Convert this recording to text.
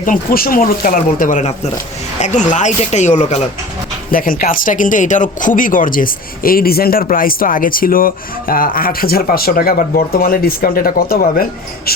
একদম কুসুম হলুদ কালার বলতে পারেন আপনারা, একদম লাইট একটা ইয়েলো কালার। দেখেন কাজটা কিন্তু এটারও খুবই গর্জেস। এই ডিজাইনটার প্রাইস তো আগে ছিল 8500 টাকা, বাট বর্তমানে ডিসকাউন্ট এটা কত পাবেন?